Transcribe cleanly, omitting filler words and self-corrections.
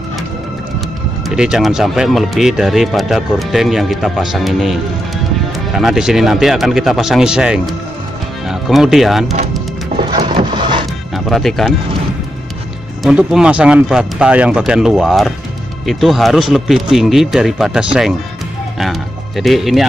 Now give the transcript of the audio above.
Jadi jangan sampai melebihi daripada gordeng yang kita pasang ini, karena di sini nanti akan kita pasangi seng. Nah, kemudian, nah perhatikan, untuk pemasangan bata yang bagian luar itu harus lebih tinggi daripada seng. Nah, jadi ini